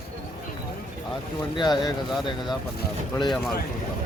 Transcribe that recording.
आज की मंडी है 1000, 1015, बढ़िया माल।